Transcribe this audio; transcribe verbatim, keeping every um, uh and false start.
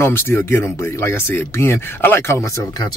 I'm still get them, but like I said, being, I like calling myself a content